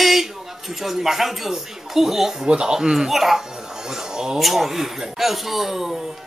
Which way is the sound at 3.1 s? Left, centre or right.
Centre.